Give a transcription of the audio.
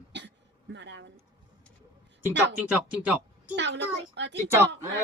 หมาดาว จิ้งจอกจิ้งจอกจิ้งจอก เต่าแล้ว จิ้งจอก